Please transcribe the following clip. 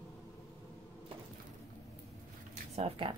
So I've got